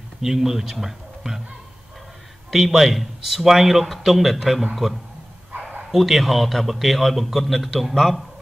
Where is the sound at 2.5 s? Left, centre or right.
Centre.